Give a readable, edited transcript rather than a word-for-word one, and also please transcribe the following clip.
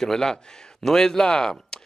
Que no es la